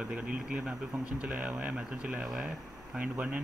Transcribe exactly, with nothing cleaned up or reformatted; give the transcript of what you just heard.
देगा। डिलीट के लिए यहाँ पे फंक्शन चलाया हुआ है, मेथड चलाया हुआ है find one and.